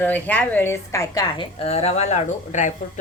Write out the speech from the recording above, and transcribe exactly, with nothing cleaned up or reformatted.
ह्या वेळेस काय काय आहे, अ, रवा लाडू, ड्रायफ्रूट.